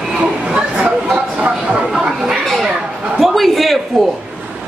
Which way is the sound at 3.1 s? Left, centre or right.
Centre.